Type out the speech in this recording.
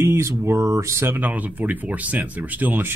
These were $7.44. They were still on a